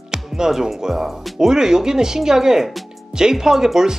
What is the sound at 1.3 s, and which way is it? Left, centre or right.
Speech, centre.